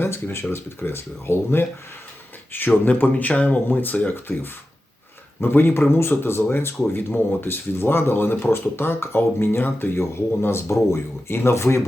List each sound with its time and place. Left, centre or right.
0.0 s speech: left
2.5 s speech: left
6.0 s speech: left